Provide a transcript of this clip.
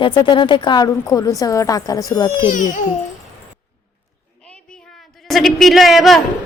त्याचं त्यानं ते काढून खोलून सगळं टाकायला सुरुवात केली होती. तुझ्यासाठी पिलो आहे बघ.